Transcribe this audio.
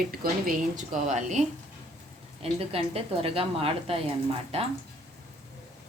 పెట్టుకొని వేయించుకోవాలి, ఎందుకంటే త్వరగా మాడతాయి అన్నమాట.